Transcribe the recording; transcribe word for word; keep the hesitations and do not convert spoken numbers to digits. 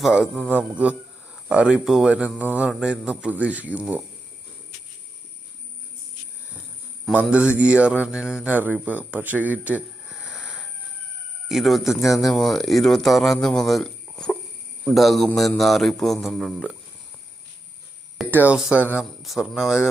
ഭാഗത്ത് നിന്ന് നമുക്ക് അറിയിപ്പ് വരുന്നതുണ്ട് എന്ന് പ്രതീക്ഷിക്കുന്നു. മന്ത്രി ജി ആർ അനിലിന്റെ അറിയിപ്പ്, ഭക്ഷ്യക്കിറ്റ് ഇരുപത്തഞ്ചാം തീയതി മുതൽ ഇരുപത്താറാം തീയതി മുതൽ ഉണ്ടാകുമെന്ന അറിയിപ്പ് വന്നിട്ടുണ്ട്. ഏറ്റവും അവസാനം സ്വർണ്ണവില.